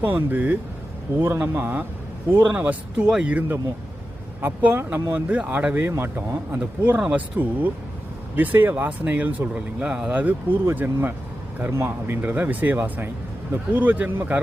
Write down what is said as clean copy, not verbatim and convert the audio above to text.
வந்து பூரணமாக பூரண வஸ்துவாக இருந்தோமோ அப்போ நம்ம வந்து ஆடவே மாட்டோம். அந்த பூரண வஸ்து விஷய வாசனைகள்னு சொல்கிறோம் இல்லைங்களா? அதாவது பூர்வ ஜென்ம கர்மா அப்படின்றத விஷய வாசனை. இந்த பூர்வ ஜென்ம